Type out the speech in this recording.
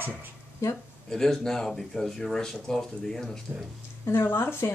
Yep. It is now because you're right so close to the interstate. And there are a lot of families.